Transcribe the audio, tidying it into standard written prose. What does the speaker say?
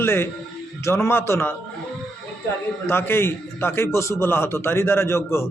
জন্মাতো না, তাকেই পশু বলা হতো, তারই দ্বারা যজ্ঞ হতো।